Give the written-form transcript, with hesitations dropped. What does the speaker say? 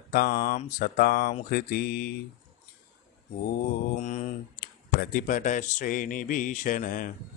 तां सतां हृति. ॐ प्रतिपटश्रेणिभीषण.